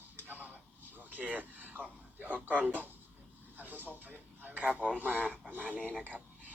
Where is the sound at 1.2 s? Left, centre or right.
Right.